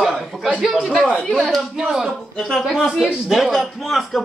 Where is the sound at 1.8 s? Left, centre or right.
Centre.